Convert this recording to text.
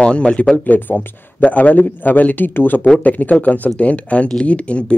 On multiple platforms. The ability to support technical consultant and lead in